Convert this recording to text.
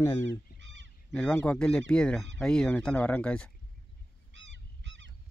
En el banco aquel de piedra, ahí donde está la barranca esa.